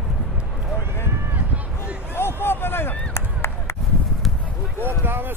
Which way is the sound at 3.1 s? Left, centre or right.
Left.